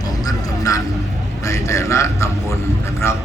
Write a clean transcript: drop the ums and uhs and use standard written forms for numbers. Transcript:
ของท่านกำนันในแต่ละตำบลนะครับ